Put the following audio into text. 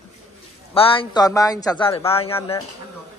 Ba anh, toàn ba anh chặt ra để ba anh ăn đấy.